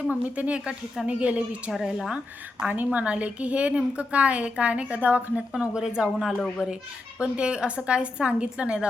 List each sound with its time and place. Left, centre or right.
0.1 s a woman's voice: right
1.7 s speech: centre
2.6 s a woman's voice: right
5.5 s a woman's voice: centre